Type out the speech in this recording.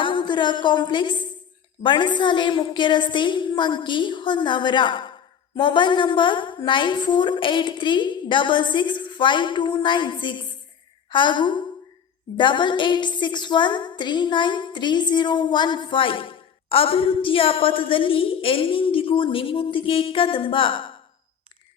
Damodar complex, ಬಣಸಾಲೆ ಮುಖ್ಯ ರಸ್ತೆ, monkey, Honnavar. Mobile number 9483665296 ಹಾಗೂ 8861393015. ಅಭಿವೃದ್ಧಿಯ ಪಥದಲ್ಲಿ ಎಂದೆಂದಿಗೂ ನಿಮ್ಮೊಂದಿಗೆ ಕದಂಬ.